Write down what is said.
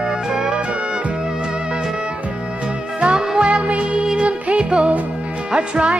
Some well-meaning people are trying.